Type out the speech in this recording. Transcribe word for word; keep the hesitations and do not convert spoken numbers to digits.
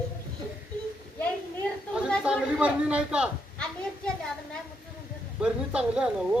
ನೀರ್ अजून चांगली भरणी नाही का? ಆ ನೀರ್ ಚೆಲ್ಲಿ ಅದನ್ನ ಮ್ಯಾಗ ಮುಚ್ಚೋದು. भरणी चांगली आहे ना हो.